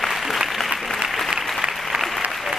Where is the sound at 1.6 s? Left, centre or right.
Right.